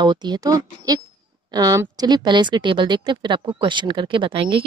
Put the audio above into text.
होती है। तो एक चलिए पहले इसकी टेबल देखते हैं, फिर आपको क्वेश्चन करके बताएंगे कि।